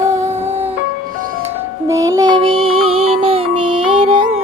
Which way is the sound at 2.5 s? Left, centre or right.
Right.